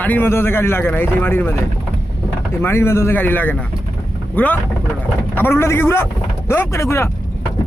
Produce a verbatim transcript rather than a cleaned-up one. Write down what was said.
মাটির মধ্যে গাড়ি লাগে না, এই যে মাটির মধ্যে, এই মাটির মধ্যে গাড়ি লাগে না। ঘুরা, আবার উল্টা দিকে ঘুরা, ধপ করে ঘুরা।